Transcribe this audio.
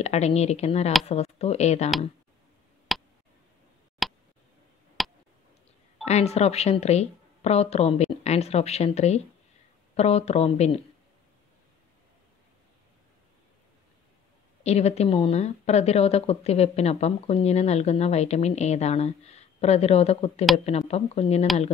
അടങ്ങിയിരിക്കുന്ന രാസവസ്തു ഏതാണ്? Answer option 3 prothrombin. Answer option 3 prothrombin. 23. പ്രതിരോധ കുത്തിവെപ്പിനൊപ്പം കുഞ്ഞിന് നൽകുന്ന വൈറ്റമിൻ ഏതാണ്? പ്രതിരോധ കുത്തിവെപ്പിനൊപ്പം കുഞ്ഞിന് നൽകുന്ന